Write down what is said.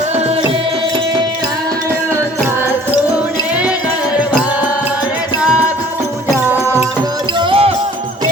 રે, આવ્યો સાસુને દરબાર. સાસુ જાગજો.